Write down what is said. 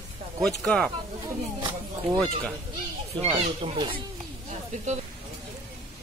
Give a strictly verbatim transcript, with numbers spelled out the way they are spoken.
Котька! Котька! Давай.